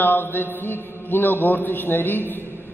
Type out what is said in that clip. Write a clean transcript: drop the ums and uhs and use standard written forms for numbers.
Ազդեցիկ կինոգործիչներից։